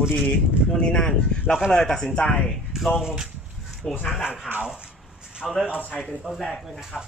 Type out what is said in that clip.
ดีนู่นนี่นั่น เราก็เลยตัดสินใจลง หูช้างด่างขาว เอาเลิกเอาชัยเป็นต้นแรกด้วยนะครับ